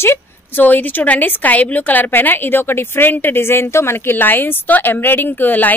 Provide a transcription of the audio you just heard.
So ఇది చూడండి, sky blue colour పైన ఇది ఒక డిఫరెంట్ డిజైన్ తో మనకి లైన్స్ తో ఎంబ్రాయిడింగ్.